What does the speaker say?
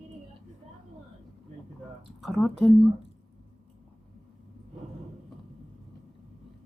Karotten.